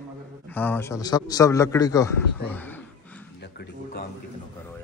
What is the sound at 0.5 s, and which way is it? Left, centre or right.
A man's voice, centre.